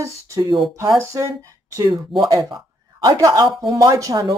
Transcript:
To your person, to whatever. I got up on my channel.